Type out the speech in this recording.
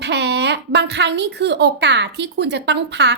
แพ้ บางครั้งนี่คือโอกาสที่คุณจะต้องพัก